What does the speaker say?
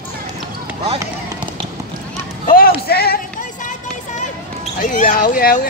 來。好射！對晒對晒。哎呀，好嘢好嘢。